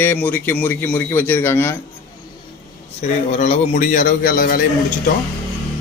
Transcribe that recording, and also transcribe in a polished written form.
முறுக்கி முறுக்கி முறுக்கி வச்சுருக்காங்க. சரி, ஓரளவு முடிஞ்ச அளவுக்கு எல்லா வேலையும் முடிச்சிட்டோம்.